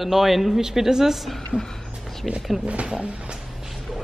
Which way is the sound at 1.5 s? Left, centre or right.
Right.